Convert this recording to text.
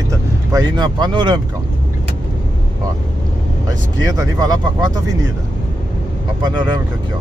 Pra ir na panorâmica, ó. Ó, à esquerda ali vai lá pra Quarta Avenida. A panorâmica aqui, ó.